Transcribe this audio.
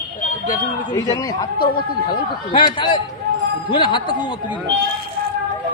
এই দেখ না, হাতটার অবস্থা ঝালাই করছে। হ্যাঁ, তাহলে ধরে হাতটা খুব তুমি।